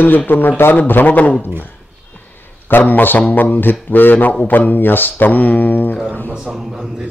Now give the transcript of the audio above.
చెప్తున్నట్ట అని భ్రమ కలుగుతుంది. కర్మ సంబంధిత్వేన ఉపన్యస్తం.